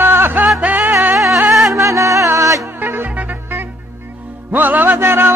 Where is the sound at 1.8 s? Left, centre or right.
Right.